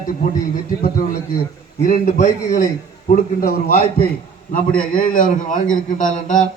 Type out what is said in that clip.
போட்டியில் வெற்றி பெற்றவர்களுக்கு 2 பைக்குகளை கொடுக்கின்ற ஒரு வாய்ப்பை நம்முடைய ஏழு அவர்கள் வழங்கியிருக்கின்றார் என்றால்.